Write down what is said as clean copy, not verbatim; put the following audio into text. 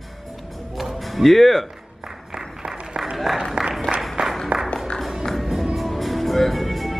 Yeah.